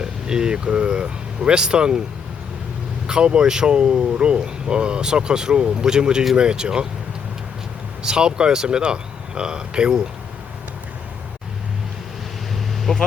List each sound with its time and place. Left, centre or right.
0.0 s speech: centre
3.1 s speech: right
8.0 s speech: centre
12.9 s vehicle: centre